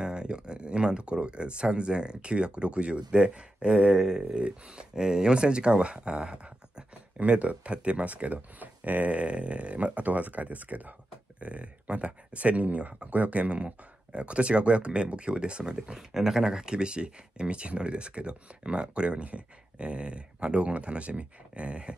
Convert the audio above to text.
今のところ3960で、4000時間は、目処立ってますけど、あとわずかですけど、また1000人には500円も、今年が500名目標ですので、なかなか厳しい道のりですけど、まあ、これをに、まあ、老後の楽しみ、